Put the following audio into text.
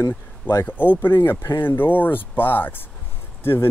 Like opening a Pandora's box.